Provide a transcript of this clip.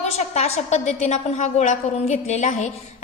बघू शकता अशा पद्धतीने आपण हा गोळा करून घेतलेला आहे.